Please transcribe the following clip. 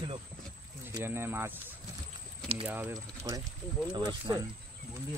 সেই জন্য মাছ নিয়ে যাওয়া হবে ভাগ করে সবাই সমান।